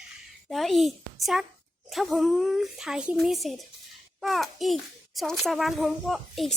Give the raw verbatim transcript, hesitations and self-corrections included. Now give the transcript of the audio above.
แล้วอีกสักถ้าผมถ่ายคลิปนี้เสร็จ ก็อีกสองสามวันผมก็อีก